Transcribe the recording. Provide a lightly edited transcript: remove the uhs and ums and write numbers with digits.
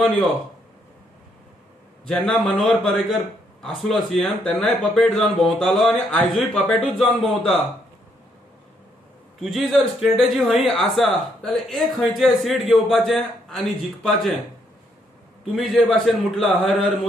यो. जेन्ना मनोहर पर्रीकर आसलो सीएम तेन्नाय पपेट जावन भोंवतालो आनी आयजूय पपेटूच जावन भोंवता. तुजी जर स्ट्रेटजी खंय आसा जाल्यार एक खंयचें सीट घेवपाचें आनी जिखपाचें. तुमी जे भाशेन म्हटलां हर हर.